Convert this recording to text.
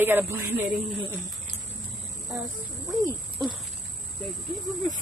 They gotta blend that in. Sweet.